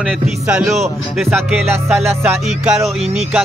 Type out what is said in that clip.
Monetízalo, le saqué las alas a Ícaro y Nika.